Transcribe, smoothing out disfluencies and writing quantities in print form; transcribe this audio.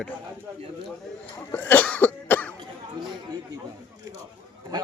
এটা।